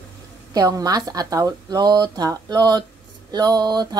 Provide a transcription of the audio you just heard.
Keong mas atau